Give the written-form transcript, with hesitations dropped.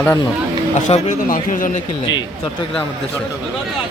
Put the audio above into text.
58। আর সবগুলো তো মাংসের জন্য কিনলেন চট্টগ্রাম উদ্দেশ্যে।